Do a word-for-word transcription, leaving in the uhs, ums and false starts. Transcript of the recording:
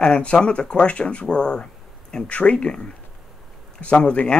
And some of the questions were intriguing. Some of the